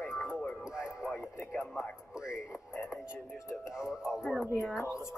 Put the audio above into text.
Hello viewers.